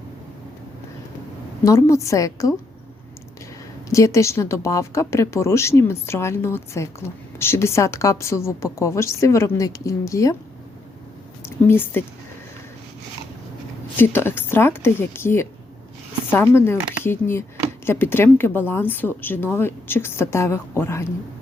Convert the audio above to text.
Нормоцикл – дієтична добавка при порушенні менструального циклу. 60 капсул в упаковочці, виробник Індія, містить фітоекстракти, які саме необхідні для підтримки балансу жіночих статевих органів.